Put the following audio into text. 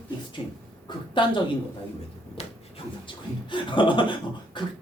Extreme. 극단적인 거다. 이거 왜 영상 찍고 있냐?